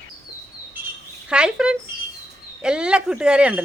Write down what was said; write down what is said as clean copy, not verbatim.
Hi friends, എല്ലാ കൂട്ടുകാരെയും ഉണ്ടല്ലോ.